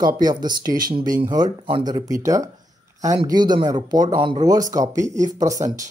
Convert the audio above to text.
copy of the station being heard on the repeater and give them a report on reverse copy if present.